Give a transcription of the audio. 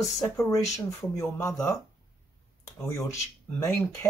Separation from your mother or your main